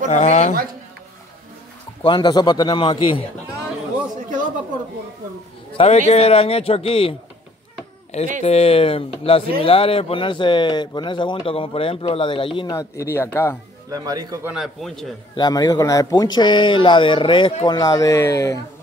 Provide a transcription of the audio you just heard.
Ajá. ¿Cuántas sopas tenemos aquí? ¿Sabe qué hubieran hecho aquí? Las similares, ponerse juntos, como por ejemplo la de gallina iría acá. La de marisco con la de punche. La de marisco con la de punche, la de res con la de...